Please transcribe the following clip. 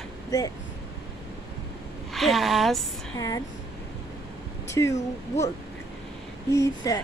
This has to work, he said.